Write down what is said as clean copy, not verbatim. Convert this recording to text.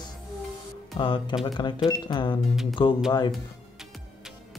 Camera connected and go live.